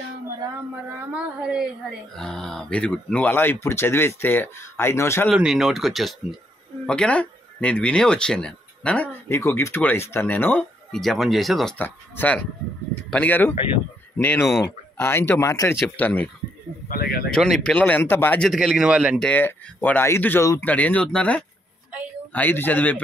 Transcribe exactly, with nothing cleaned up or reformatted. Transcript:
Rama Rama Rama Hare Hare. Very good. నువ్వు అలా ఇప్పుడు చదివేస్తే ఐదు నిమిషాల్లో నీ నోటికి వచ్చేస్తుంది. ఓకేనా? నేను వినే వచ్చాను నేను నానా. నీకు గిఫ్ట్ కూడా ఇస్తాను నేను. ఈ జపం చేసేది వస్తా. సార్ పనిగారు, నేను ఆయనతో మాట్లాడి చెప్తాను మీకు. చూడండి, ఈ పిల్లలు ఎంత బాధ్యత కలిగిన వాళ్ళు అంటే, వాడు ఐదు చదువుతున్నాడు. ఏం చదువుతున్నారా? ఐదు చదివే.